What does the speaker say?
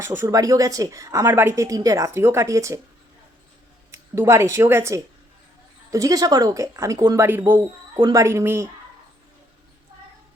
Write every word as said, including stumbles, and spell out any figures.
শ্বশুর বাড়িও গেছে, আমার বাড়িতে তিনটে রাত্রিও কাটিয়েছে, দুবার এসেও গেছে। তো জিজ্ঞাসা করো ওকে, আমি কোন বাড়ির বউ, কোন বাড়ির মেয়ে।